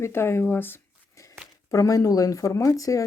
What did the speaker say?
Вітаю вас. Промайнула інформація,